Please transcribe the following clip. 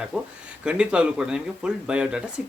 ಸಾಕು, ಖಂಡಿತವಾಗ್ಲೂ ಕೂಡ ನಿಮಗೆ ಫುಲ್ ಬಯೋಡಾಟಾ ಸಿಗ್ತದೆ.